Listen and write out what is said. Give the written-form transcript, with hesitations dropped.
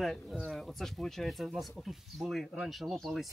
Оце ж виходить, у нас отут були раніше лопались.